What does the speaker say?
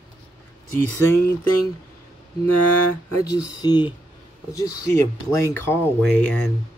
Do you see anything? Nah, I just see a blank hallway and.